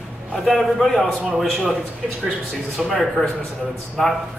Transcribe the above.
With that, everybody, I also want to wish you, like, it's Christmas season, so Merry Christmas, and if it's not